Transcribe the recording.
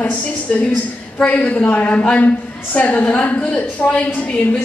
My sister, who's braver than I am, I'm 7, and I'm good at trying to be invisible.